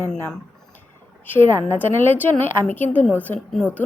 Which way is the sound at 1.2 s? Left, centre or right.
Left.